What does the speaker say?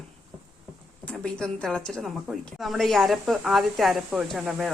അപ്പോൾ ഇതൊന്ന് തിളച്ചിട്ട് നമുക്ക് ഒഴിക്കാം. നമ്മുടെ ഈ അരപ്പ്, ആദ്യത്തെ അരപ്പ് ഒഴിച്ചോണ്ട്.